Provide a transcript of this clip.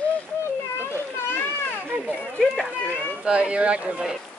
So you're aggravated.